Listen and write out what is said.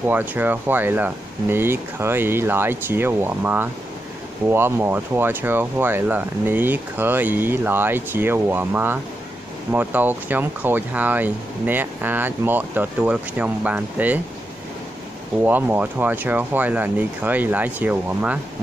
托车坏了，你可以来接我吗？我摩托车坏了，你可以来接我吗？ម៉ូតូខ្ញុំខូចហើយ អ្នកអាចមកទទួលខ្ញុំបានទេ？我摩托车坏了，你可以来接我吗？